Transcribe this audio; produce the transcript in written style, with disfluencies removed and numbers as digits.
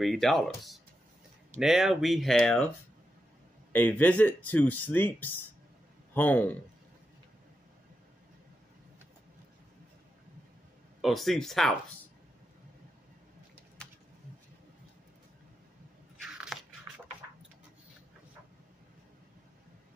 $3. Now we have A Visit to Sleep's Home. Or Sleep's House.